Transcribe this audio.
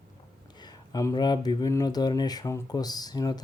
আমরা বিভিন্ন ধরনের সংকোচহীনতা।